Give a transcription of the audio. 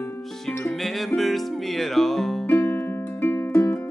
She remembers me at all.